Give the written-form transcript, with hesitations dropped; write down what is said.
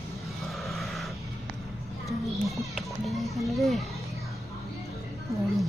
তো মুকুটটা খুলে যায় কেন রে? গরম।